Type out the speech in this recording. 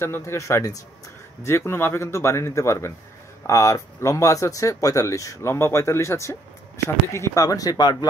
55 থেকে 60 ইঞ্চি, যে কোনো মাপে কিন্তু বানিয়ে নিতে পারবেন। আর লম্বা আছে হচ্ছে 45, লম্বা 45 আছে। সাথে কি কি পাবেন সেই পার্টগুলো।